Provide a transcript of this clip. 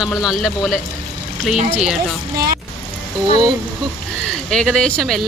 നമ്മൾ നല്ലപോലെ ക്ലീൻ ചെയ്യാം കേട്ടോ. ഓ, ഏകദേശം.